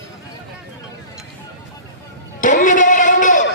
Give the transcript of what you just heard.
9వ round.